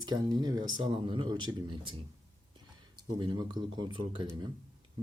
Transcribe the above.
İletkenliğini veya sağlamlığını ölçebilmekteyim. Bu benim akıllı kontrol kalemim.